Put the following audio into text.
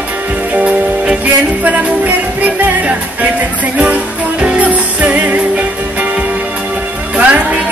¿Quién fue la mujer primera que te enseñó a conocer?